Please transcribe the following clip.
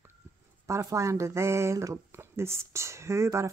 Butterfly under there, there's two butterflies.